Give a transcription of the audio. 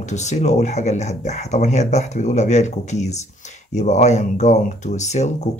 To sell، وأقول حاجة اللي هتبيعها. طبعا هي تحت بتقول أبيع الكوكيز، يبقى I am going to sell cookies.